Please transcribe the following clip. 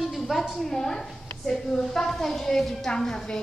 Du bâtiment, c'est pour partager du temps avec.